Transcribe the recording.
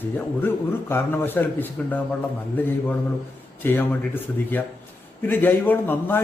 ഒരു കാരണവശാലും പിശുക്കുണ്ടാകാൻ പാടില്ല. നല്ല ജൈവവളങ്ങൾ ചെയ്യാൻ വേണ്ടിയിട്ട് ശ്രദ്ധിക്കുക. പിന്നെ ജൈവവളം നന്നായി.